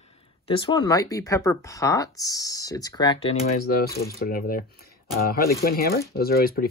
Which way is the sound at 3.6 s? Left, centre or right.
Left.